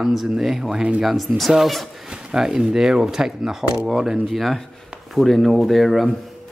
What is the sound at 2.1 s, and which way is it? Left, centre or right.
Speech, centre.